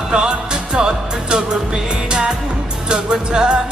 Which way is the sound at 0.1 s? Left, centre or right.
Centre.